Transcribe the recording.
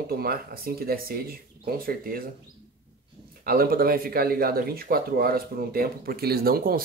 Tomar assim que der sede, com certeza. A lâmpada vai ficar ligada 24 horas por um tempo, porque eles não conseguem.